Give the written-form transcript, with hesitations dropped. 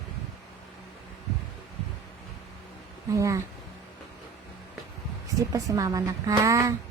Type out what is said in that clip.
Maya. Sleep pa si mama na ka.